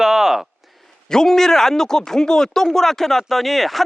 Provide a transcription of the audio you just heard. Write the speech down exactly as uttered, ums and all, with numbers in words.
용미를 안 넣고 봉봉을 동그랗게 놨더니 한.